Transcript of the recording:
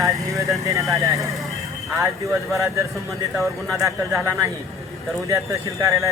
आज निवेदन देण्यात आले आहे. आज दिवसभरात जर संबंधितावर गुन्हा दाखल झाला नाही तर उद्या तहसील कार्यालय.